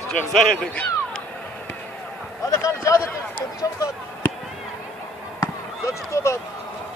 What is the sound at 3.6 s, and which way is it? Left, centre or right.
Speech, left.